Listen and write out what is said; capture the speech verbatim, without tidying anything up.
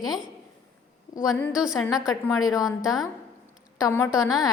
ಒಂದು ಸಣ್ಣ ಕಟ್ ಮಾಡಿರೋ ಅಂಥ ಟೊಮೊಟೊನ.